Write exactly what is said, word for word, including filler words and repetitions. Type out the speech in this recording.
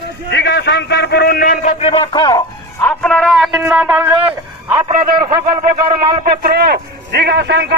জিগা শঙ্করপুর উন্নয়ন কর্তৃপক্ষ, আপনারা আইন না মানলে আপনাদের সকল প্রকার মালপত্র জিগা শঙ্কর।